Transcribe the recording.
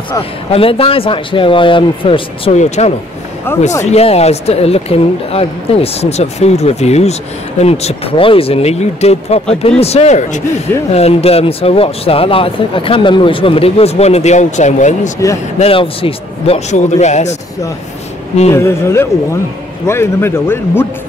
I mean, that is actually how I first saw your channel. Oh, right. Yeah, I was looking, I think it was some sort of food reviews, and surprisingly, you did pop up in the search. I did, yeah. And so I watched that. Like, I think I can't remember which one, but it was one of the Old Town ones. Yeah. And then obviously watched all the rest. Yeah, there's a little one right in the middle in.